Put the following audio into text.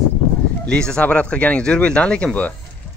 Леса собрать qilganing zo'r bo'ldi, lekin bu.